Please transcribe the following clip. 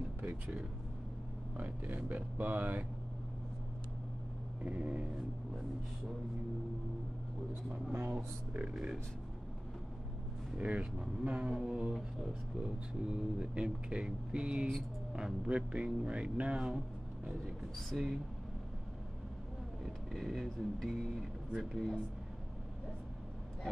The picture right there in Best Buy. And let me show you, where's my mouse? There it is. Here's my mouse. Let's go to the MKV. I'm ripping right now, as you can see. It is indeed ripping.